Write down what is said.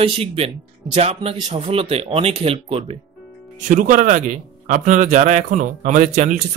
শিখবেন যা আপনাকে সফল হতে অনেক হেল্প করবে। শুরু করার আগে আপনারা যারা এখনও আমাদের চ্যানেলটি